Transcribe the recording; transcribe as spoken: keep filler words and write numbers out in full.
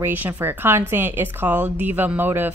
For her content. It's called Diva Moda.